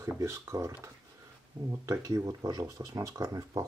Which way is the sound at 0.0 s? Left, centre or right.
Right.